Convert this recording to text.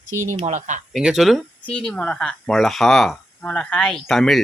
சீனி மிளகா. எங்க சொல்லு? சீனி மிளகா. மிளகா. மிளகாய். தமிழ்.